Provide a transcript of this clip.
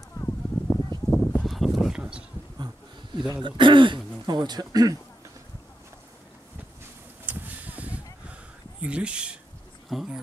हाँ, थोड़ा ट्रांसलेट। इधर आ जाओ। अच्छा। English? हाँ।